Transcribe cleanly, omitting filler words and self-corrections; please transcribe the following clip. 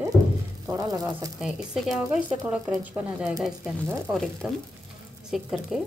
थोड़ा लगा सकते हैं। इससे क्या होगा, इससे थोड़ा क्रंचपन आ जाएगा इसके अंदर और एकदम सेक करके।